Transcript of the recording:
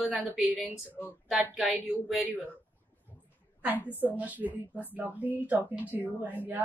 And the parents that guide you very well. Thank you so much, Vidhi. It was lovely talking to you. And yeah,